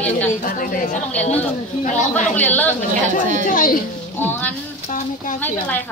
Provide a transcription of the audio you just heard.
รียนกัน ก็โรงเรียนเลิกอ๋อก็โรงเรียนเลิกเหมือนกัน ใช่ อ๋องั้น ป้าไม่กล้า ไม่เป็นไรค่ะ